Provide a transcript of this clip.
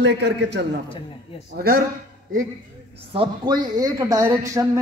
लेकर के चलना पड़ेगा। अगर एक सब कोई एक डायरेक्शन में।